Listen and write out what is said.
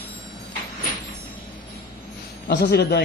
Asa sila, Day?